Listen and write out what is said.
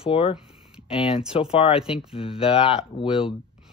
And so far, I think that will